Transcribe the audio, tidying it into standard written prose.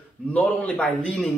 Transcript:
Not only by leaning